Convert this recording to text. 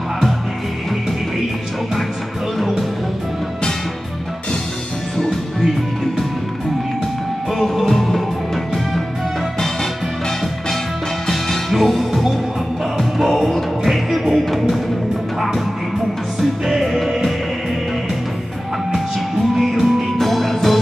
바람에 저같이 떠놓고 웃어대는 우리 어머니 욕도 한번 못해보고 광대 모습에 한 미친 우리 언니 돌아서.